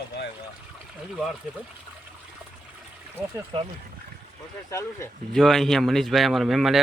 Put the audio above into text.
હજી વાર છે ભાઈ, પ્રોસેસ ચાલુ છે. પ્રોસેસ ચાલુ છે. જો અહીંયા મનીષભાઈ અમારા મહેમાન.